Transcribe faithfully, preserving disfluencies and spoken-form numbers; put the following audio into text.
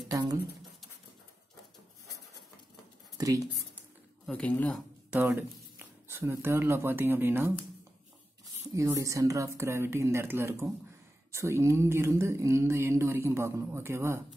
Rectangle three, ஓகேங்களா? Third. So இந்த தேர்டில் பார்த்தீங்க அப்படின்னா இதோடைய centre of gravity இந்த இடத்துல இருக்கும். ஸோ இங்கிருந்து இந்த எண்டு வரைக்கும் பார்க்கணும், ஓகேவா?